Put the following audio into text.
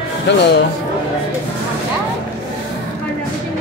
Hello.